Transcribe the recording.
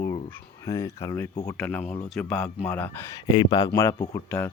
হ্যাঁ, কারণ এই পুকুরটার নাম হলো যে বাগমারা। এই বাগমারা পুকুরটা।